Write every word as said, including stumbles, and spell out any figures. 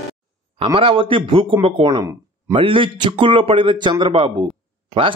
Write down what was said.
అమరావతి భూకుంభకోణం మళ్లీ చిక్కుల్లో పడిన చంద్రబాబు. రాష్ట్ర.